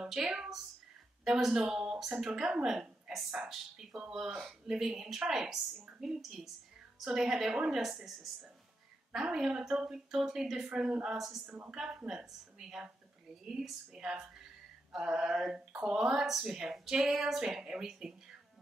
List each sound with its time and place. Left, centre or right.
0.0 s a woman's voice: centre
2.1 s a woman's voice: centre
11.1 s speech: centre
11.4 s a woman's voice: right
11.7 s speech: centre